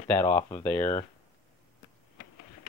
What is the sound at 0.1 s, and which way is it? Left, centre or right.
Speech, centre.